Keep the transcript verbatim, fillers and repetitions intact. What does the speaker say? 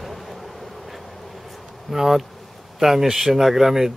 No, tam jeszcze nagramy.